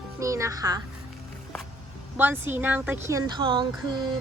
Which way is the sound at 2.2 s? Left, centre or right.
Centre.